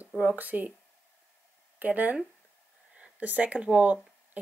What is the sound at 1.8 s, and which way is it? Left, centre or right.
Speech, right.